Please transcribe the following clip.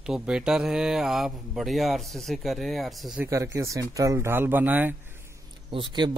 तो बेटर है आप बढ़िया आरसीसी करें, आरसीसी करके सेंट्रल ढाल बनाएं, उसके।